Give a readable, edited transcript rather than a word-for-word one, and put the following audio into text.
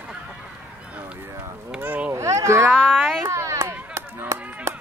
Oh, yeah. Oh. Good eye. No, he's not.